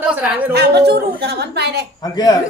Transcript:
Hả, ꞌmá sú đủ chả ꞌmắn pay đảy. Thằng kia.